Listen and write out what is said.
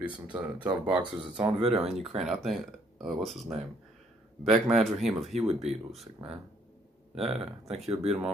Beat some tough boxers. It's on video in Ukraine. I think, what's his name? Bek Madrimov, he would beat Usyk, man. Yeah, I think he would beat him on